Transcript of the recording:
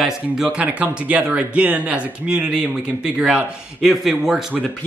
Guys can go kind of come together again as a community, and we can figure out if it works with a